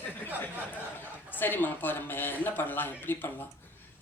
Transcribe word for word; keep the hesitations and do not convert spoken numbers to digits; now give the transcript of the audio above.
சரிம்மா, இப்போ நம்ம என்ன பண்ணலாம், எப்படி பண்ணலாம்?